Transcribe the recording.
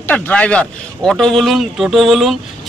একটা driver, auto বলুন, টোটো বলুন,